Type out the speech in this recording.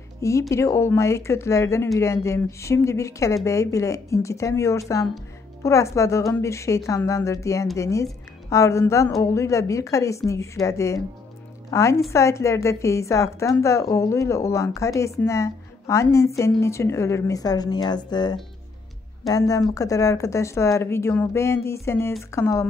İyi biri olmayı kötülerden öğrendim. Şimdi bir kelebeği bile incitemiyorsam bu rastladığım bir şeytandandır diyen Deniz ardından oğluyla bir karesini yükledi. Aynı saatlerde Feyzi Aktan da oğluyla olan karesine annen senin için ölür mesajını yazdı. Benden bu kadar arkadaşlar. Videomu beğendiyseniz kanalıma